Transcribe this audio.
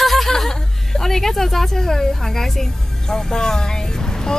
我哋而家就揸車去行街先。好，拜。好。